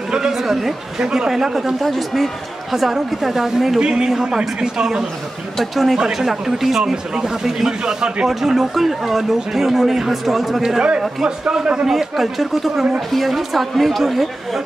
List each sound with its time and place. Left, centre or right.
0.1 s a sound: centre
0.9 s a woman's voice: centre
3.8 s a man's voice: centre
5.6 s a woman's voice: centre
7.8 s a man's voice: centre
8.3 s speech: centre
11.8 s a woman's voice: centre